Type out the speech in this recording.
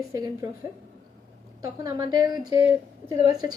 Second প্রফে। তখন আমাদের যে সিলেবাসটা।